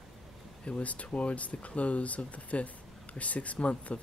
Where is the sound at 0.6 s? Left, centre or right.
Left.